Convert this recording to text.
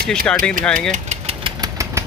इसकी स्टार्टिंग दिखाएंगे।